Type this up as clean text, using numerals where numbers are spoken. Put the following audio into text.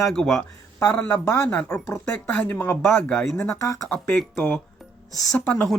Ginagawa para labanan or protektahan yung mga bagay na nakakaapekto sa panahon.